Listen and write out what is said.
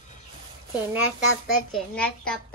Chin stop, chin stop.